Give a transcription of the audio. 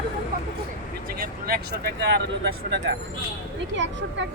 কত করে? 100 টাকা আর হলো 150 টাকা। দেখি 100 টাকা।